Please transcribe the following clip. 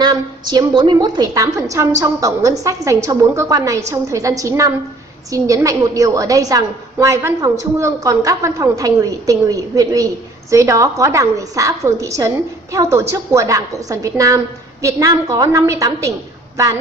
Nam, chiếm 41,8% trong tổng ngân sách dành cho 4 cơ quan này trong thời gian 9 năm. Xin nhấn mạnh một điều ở đây rằng, ngoài văn phòng Trung ương còn các văn phòng thành ủy, tỉnh ủy, huyện ủy, dưới đó có đảng ủy xã, phường, thị trấn, theo tổ chức của Đảng Cộng sản Việt Nam. Việt Nam có 58 tỉnh và